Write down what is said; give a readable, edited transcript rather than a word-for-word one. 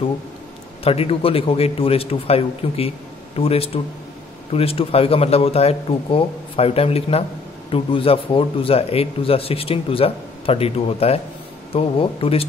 2, 32 को लिखोगे 2 raise to 5, क्योंकि 2 रेस टू 5 का मतलब होता है 2 को 5 टाइम लिखना, 2 2 ज़ा 4, 2 ज़ा 8, 2 ज़ा 16, 2 ज़ा 32 होता है। तो वो 2 रेस।